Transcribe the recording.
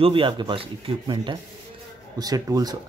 जो भी आपके पास इक्विपमेंट है उससे टूल्स।